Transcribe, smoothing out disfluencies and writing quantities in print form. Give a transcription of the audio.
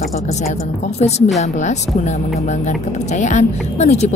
Protokol kesehatan COVID-19 guna mengembangkan kepercayaan menuju.